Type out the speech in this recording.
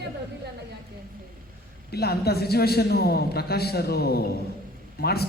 ಬರ್ಲಿಲ್ಲ ಯಾಕೆ ಅಂತ ಹೇಳಿ. ಇಲ್ಲ, ಅಂಥ ಸಿಚುವೇಶನ್ನು ಪ್ರಕಾಶ್ ಸರ್ ಮಾಡಿಸ್.